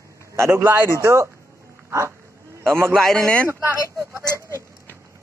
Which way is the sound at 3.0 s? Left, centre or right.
Centre.